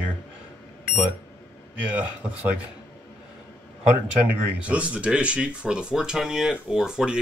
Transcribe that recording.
Here, but yeah, looks like 110 degrees. So this is the data sheet for the 4-ton unit or 48